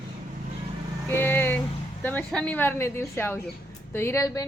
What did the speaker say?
કે તમે શનિવારને દિવસે આવજો. તો હિરલબેન.